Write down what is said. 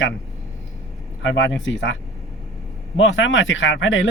กัน ให้ว่าจั่งซี้ซะ บ่สามารถสิขาดไผได้เล